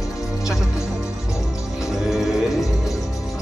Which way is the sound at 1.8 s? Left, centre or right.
Centre.